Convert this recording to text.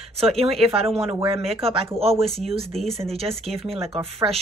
So even if I don't want to wear makeup, I could always use these, and they just give me like a fresh